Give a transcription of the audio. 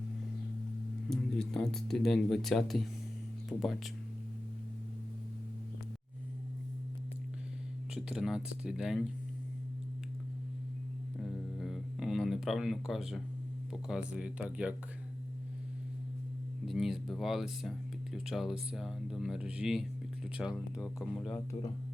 19-й день, 20-й. Побачимо. 14-й день. Ну, воно неправильно каже, показує так, як дні збивалися, підключалося до мережі, підключали до акумулятора.